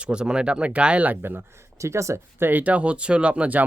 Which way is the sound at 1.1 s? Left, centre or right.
Right.